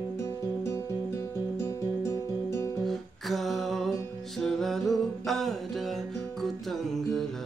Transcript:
Kau selalu ada, ku tenggelam.